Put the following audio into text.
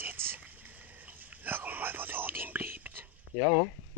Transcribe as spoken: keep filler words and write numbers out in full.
Jetzt schauen wir mal, wo der Odin bleibt. Ja.